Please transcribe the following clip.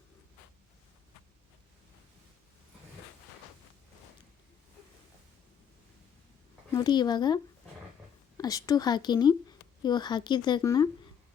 ನೋಡಿ, ಇವಾಗ ಅಷ್ಟು ಹಾಕೀನಿ. ಇವಾಗ ಹಾಕಿದಾಗ.